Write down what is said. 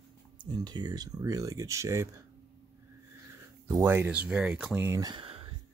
Interior's in really good shape. The white is very clean.